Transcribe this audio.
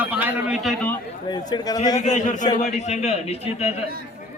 पाहायला मिळतोय तो श्री विघ्नेश्वर कडवाडी संघ निश्चितच.